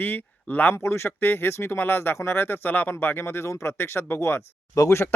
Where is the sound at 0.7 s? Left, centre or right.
Left.